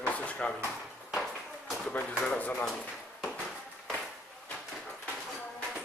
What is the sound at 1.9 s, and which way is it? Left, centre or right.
Speech, left.